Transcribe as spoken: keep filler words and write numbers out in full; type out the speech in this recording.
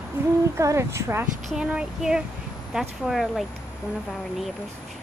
Even we got a trash can right here. That's for like one of our neighbors.